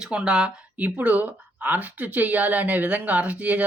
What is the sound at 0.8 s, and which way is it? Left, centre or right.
Speech, right.